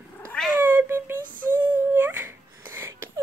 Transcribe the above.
É, bebezinha.